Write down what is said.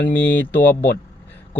มันมีตัวบท